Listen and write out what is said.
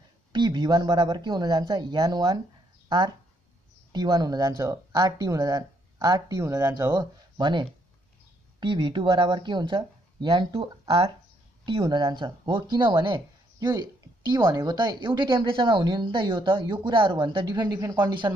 PV1 बराबर के हुन जान्छ? N1 RT1 हुन जान्छ, RT हुन जान्छ हो। भने PV2 बराबर के हुन्छ? N2 RT हुन जान्छ हो। किनभने यो टी भनेको त एउटै टेम्परेचरमा हुने हो नि त। यो कुराहरू भने त different different condition.